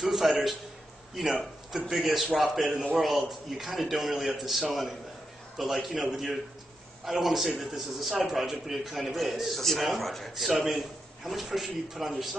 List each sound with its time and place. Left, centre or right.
0.0 s a man's voice: centre
7.1 s a man's voice: centre